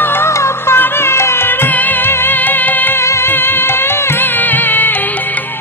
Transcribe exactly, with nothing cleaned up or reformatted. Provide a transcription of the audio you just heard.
পারে রে।